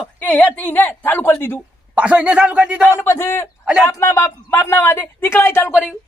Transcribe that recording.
એ હેત ઈને ચાલુ કરી દીધું. પાછો એને ચાલુ કરી દીધો. અને પછી બાપના વાદે દીકરાએ ચાલુ કર્યું.